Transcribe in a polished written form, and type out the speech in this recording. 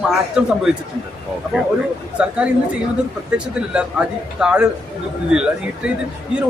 മാറ്റം സംഭവിച്ചിട്ടുണ്ട്. അപ്പോൾ ഒരു സർക്കാർ ഇന്ന് ചെയ്യുന്നത് ഒരു പ്രത്യക്ഷത്തിലല്ല, അടി താഴെ രീതിയിലല്ല. ഈ